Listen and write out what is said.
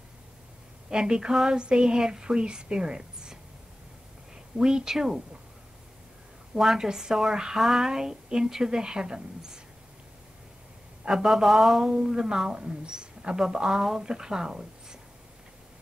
And because they had free spirits, we too want to soar high into the heavens, above all the mountains, above all the clouds.